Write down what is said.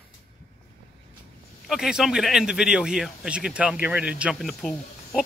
Okay, so I'm going to end the video here. As you can tell, I'm getting ready to jump in the pool.